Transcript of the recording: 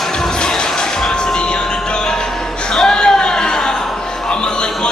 Yeah, to the underdog. I don't like none of y'all. I might like one.